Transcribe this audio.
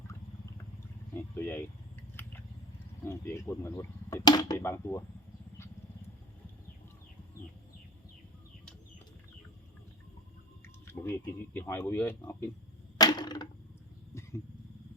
นี่ตัวใหญ่ ตัวใหญ่อ้วนเหมือนกันเว้ยเป็นบางตัว บวีกินหอยบวีเอ้ยเอากิน